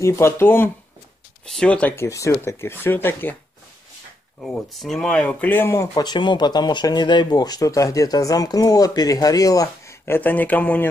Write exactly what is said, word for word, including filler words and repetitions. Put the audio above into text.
И потом все-таки, все-таки, все-таки вот, снимаю клемму. Почему? Потому что, не дай бог, что-то где-то замкнуло, перегорело. Это никому не